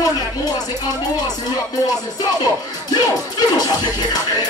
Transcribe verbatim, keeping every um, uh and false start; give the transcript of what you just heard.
More say and more say rap, more say sabo. Yo, you go shop.